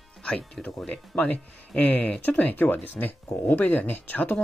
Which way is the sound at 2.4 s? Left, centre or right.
Left.